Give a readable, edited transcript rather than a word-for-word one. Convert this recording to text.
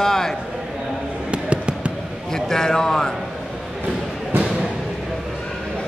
Hit that arm.